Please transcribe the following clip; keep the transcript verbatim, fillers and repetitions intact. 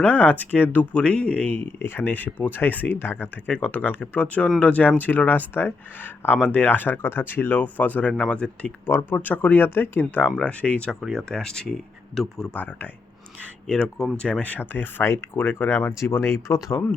আমরা আজকে দুপুরেই এই এখানে এসে পৌঁছাইছি ঢাকা থেকে। গতকালকে প্রচণ্ড জ্যাম ছিল রাস্তায়। আমাদের আসার কথা ছিল ফজরের নামাজের ঠিক পরপর চকরিয়াতে, কিন্তু আমরা সেই চকরিয়াতে আসছি দুপুর বারোটায়। এরকম জ্যামের সাথে ফাইট করে করে আমার জীবনে এই প্রথম।